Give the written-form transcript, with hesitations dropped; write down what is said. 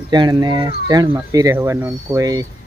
ચણને ચણમાં પીરહવાનું, કોઈ.